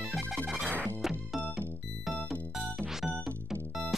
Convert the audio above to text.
(no speech)